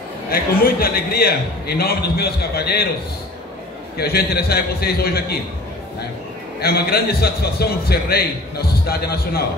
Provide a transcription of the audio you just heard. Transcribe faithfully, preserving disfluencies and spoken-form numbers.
É com muita alegria, em nome dos meus cavalheiros, que a gente recebe vocês hoje aqui, né? É uma grande satisfação ser rei na Sociedade Nacional.